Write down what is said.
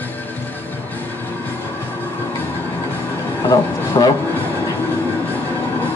Hello? Hello?